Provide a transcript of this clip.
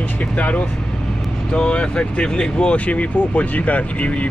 Hektarów to efektywnych było 8,5 po dzikach i